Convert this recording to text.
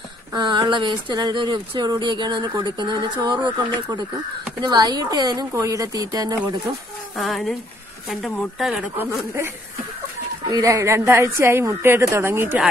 ഉള്ള വേസ്റ്റ് എല്ലാം ഇതൊരു ഉച്ചയോടുകൂടിയൊക്കെയാണ് അതിന് കൊടുക്കുന്നത്. പിന്നെ ചോറുമൊക്കെ കൊണ്ടുപോയി കൊടുക്കും. പിന്നെ വൈകിട്ട് ഏതായാലും കോഴിയുടെ തീറ്റ തന്നെ കൊടുക്കും. അതിന് രണ്ട് മുട്ട കിടക്കുന്നുണ്ട്. ഈ രണ്ടാഴ്ചയായി മുട്ടയിട്ട് തുടങ്ങിയിട്ട്.